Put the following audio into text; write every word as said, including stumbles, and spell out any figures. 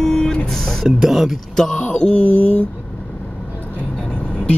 Ang daming tao.